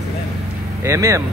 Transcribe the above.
É mesmo?